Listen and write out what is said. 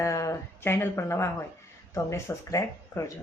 Channel પર નવા હોય તો અમને સબસ્ક્રાઈબ કરજો.